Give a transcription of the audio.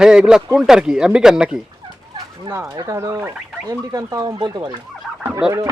ভাই এগুলা কোনটার কি আমেরিকান নাকি? না, এটা হলো আমেরিকান, তাও আমি বলতে পারি না। এটা হলো।